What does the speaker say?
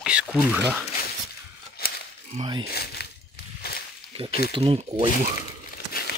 Escuro já. Mas aqui eu tô num cóigo.